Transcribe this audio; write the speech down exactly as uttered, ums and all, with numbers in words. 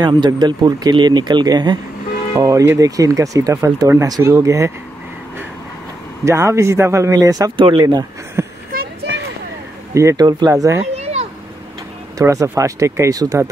हम जगदलपुर के लिए निकल गए हैं और ये देखिए इनका सीताफल तोड़ना शुरू हो गया है। जहाँ भी सीताफल मिले सब तोड़ लेना। ये टोल प्लाजा है, थोड़ा सा फास्टैग का इशू था।